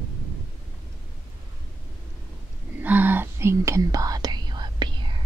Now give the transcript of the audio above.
Nothing can bother you up here.